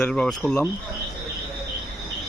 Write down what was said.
প্রবেশ করলাম।